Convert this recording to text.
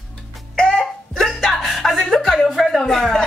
Look that! I said, look at your friend Amara.